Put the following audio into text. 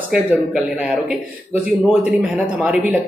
Subscribe जरूर कर लेना यार, okay, because you know इतनी मेहनत हमारी भी लगती।